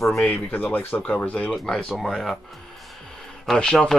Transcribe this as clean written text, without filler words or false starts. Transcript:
For me, because I like slipcovers. They look nice on my shelf.